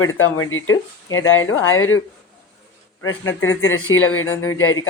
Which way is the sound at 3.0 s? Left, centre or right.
Left.